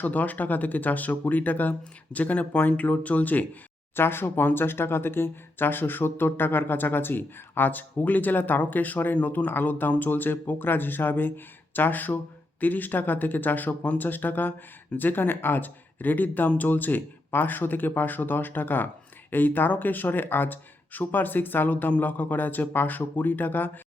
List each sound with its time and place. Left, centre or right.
0.0 s speech: left
3.9 s speech: left